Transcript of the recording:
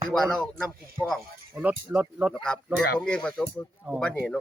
ถือว่าเรานำคุ้มครอง รถ นะครับ รถผมเองประสบอุบัติเหตุเนาะ